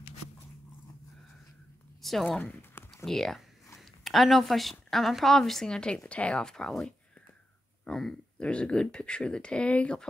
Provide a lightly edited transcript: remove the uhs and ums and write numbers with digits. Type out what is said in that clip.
So, yeah. I don't know if I should, I'm probably obviously going to take the tag off, probably. There's a good picture of the tag. I'll